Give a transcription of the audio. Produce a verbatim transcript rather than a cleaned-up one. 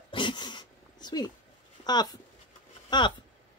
Sweet. Off. Off.